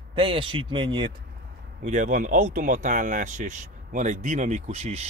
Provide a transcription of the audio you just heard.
Teljesítményét. Ugye van automata állás, és van egy dinamikus is.